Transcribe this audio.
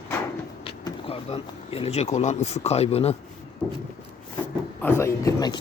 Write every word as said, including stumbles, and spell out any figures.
Yukarıdan gelecek olan ısı kaybını aza indirmek.